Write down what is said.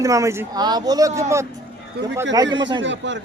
मामाची? हा, बोलो किंमत. काय किंमत सांगितली?